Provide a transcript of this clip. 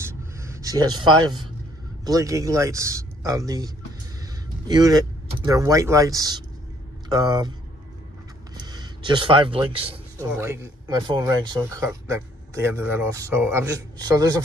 She has 5 blinking lights on the unit. They're white lights. Just 5 blinks. My phone rang, so I cut the end of that off. So there's a